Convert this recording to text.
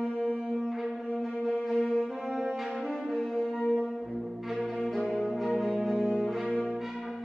(no speech)